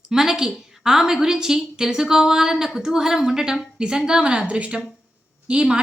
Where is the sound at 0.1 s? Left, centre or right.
Centre.